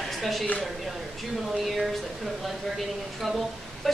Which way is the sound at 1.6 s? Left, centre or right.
Centre.